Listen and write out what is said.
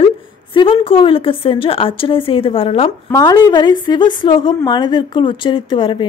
சிவன் கோவிலுக்கு சென்று அர்ச்சனை செய்து வரலாம். மாலை வரை சிவ ஸ்லோகம் மனதிற்குள் உச்சரித்து வர வேண்டும்.